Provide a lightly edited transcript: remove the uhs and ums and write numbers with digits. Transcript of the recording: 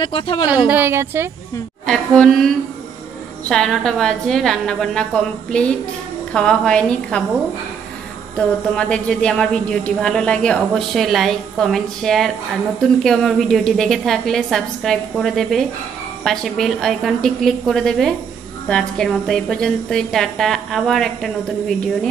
কথা বলো। সন্ধ্যা হয়ে গেছে, এখন 9:30 বাজে, রান্না বান্না কমপ্লিট, খাওয়া হয়নি, খাবো। তো তোমাদের যদি আমার ভিডিওটি ভালো লাগে অবশ্যই like, comment, share, আর নতুন কেউ আমার ভিডিওটি দেখে থাকলে সাবস্ক্রাইব করে দেবে, পাশে বেল আইকনটি ক্লিক করে দেবে। তো আজকের মতো এই পর্যন্তই, টাটা। আবার একটা নতুন ভিডিও নিয়ে।